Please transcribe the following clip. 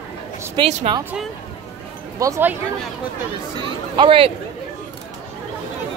Space Mountain? Buzz Lightyear? Put the receipt. All right.